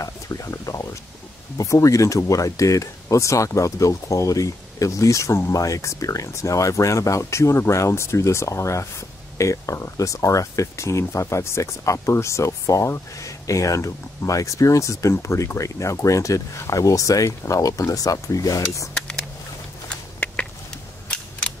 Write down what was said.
At $300. Before we get into what I did, let's talk about the build quality, at least from my experience. Now, I've ran about 200 rounds through this RF15 5.56 upper so far, and my experience has been pretty great. Now, granted, I will say, and I'll open this up for you guys.